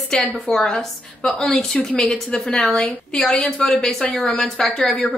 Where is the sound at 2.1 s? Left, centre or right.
Centre.